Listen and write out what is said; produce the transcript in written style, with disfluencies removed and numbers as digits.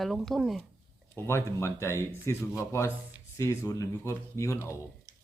ลงทุนนี่ ผมว่าจะมั่นใจ40ว่าเพราะ40นั่นมีคนเอา